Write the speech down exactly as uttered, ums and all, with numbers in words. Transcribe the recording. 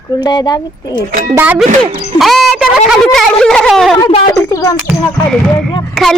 कुलडाय दाबीत. दाबी ती. ए, त्याला खाली चाललं. खाली.